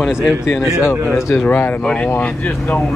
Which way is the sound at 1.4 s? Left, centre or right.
Left.